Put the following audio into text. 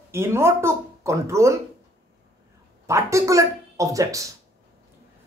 In order to control particulate objects.